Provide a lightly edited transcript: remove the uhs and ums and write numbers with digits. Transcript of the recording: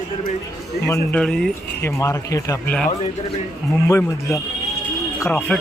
मंडळी, हे मार्केट आपल्या मुंबईमधलं क्रॉफर्ड.